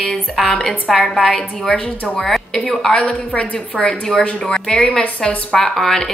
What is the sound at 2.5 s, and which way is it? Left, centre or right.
A woman's voice, centre.